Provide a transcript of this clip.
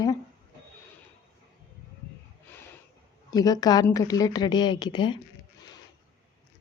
ಈಗ corn cutlet ರೆಡಿಯಾಗಿದೆ.